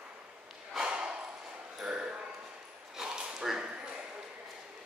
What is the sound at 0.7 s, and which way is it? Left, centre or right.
Snort, centre.